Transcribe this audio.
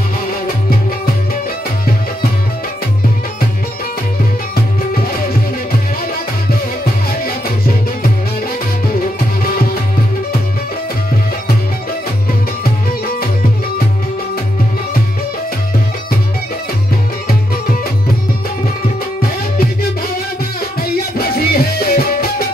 (no speech)